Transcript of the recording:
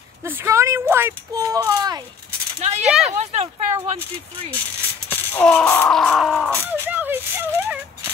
The scrawny white boy! Not yet, that wasn't a fair 1, 2, 3. Oh! Oh no, he's still here!